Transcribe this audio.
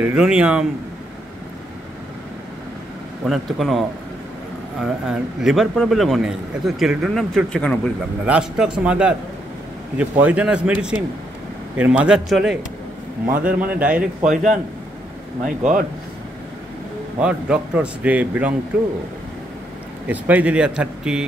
Chelidonium, ওনার তো কোনো liver প্রবলেমও নেই, এত চেলিডোনিয়াম চড়ছে কেন বুঝলাম না। রাস্টক্স মাদার, যে পয়জনাস মেডিসিন, এর মাদার চলে, মাদার মানে direct poison. My God, what doctors they belong to. Spigelia 30।